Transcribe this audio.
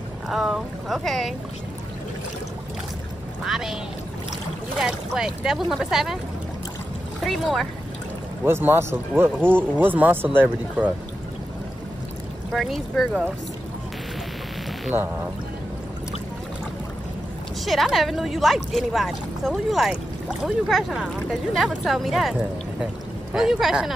Oh, okay. My bad. You got what? That was number 7? 3 more. What's my celebrity crush? Bernice Burgos. Nah. Shit, I never knew you liked anybody. So who you like? Who you crushing on? Because you never tell me that. Who you crushing on?